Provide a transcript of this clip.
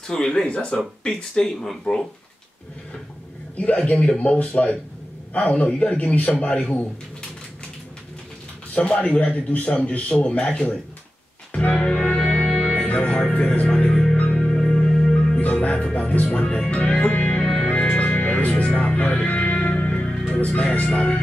Tory Lanez, that's a big statement, bro. You gotta give me the most, like, I don't know. You gotta give me somebody who... Somebody would have to do something just so immaculate. Ain't no hard feelings, my nigga. We gon' laugh about this one day. This was not murder. It was manslaughter.